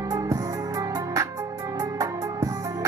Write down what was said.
(no speech)